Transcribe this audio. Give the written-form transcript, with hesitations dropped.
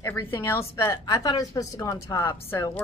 everything else, but I thought it was supposed to go on top, so we're